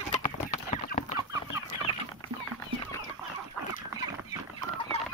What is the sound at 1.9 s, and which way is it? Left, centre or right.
Chicken, centre.